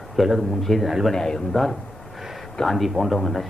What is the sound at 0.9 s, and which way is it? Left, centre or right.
Speech, centre.